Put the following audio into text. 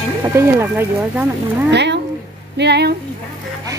Bây giờ là người vừa giáo nặng nó. Lấy không? Đi đây không?